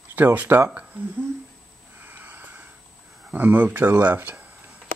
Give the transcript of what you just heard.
Still stuck? Mm-hmm. I moved to the left.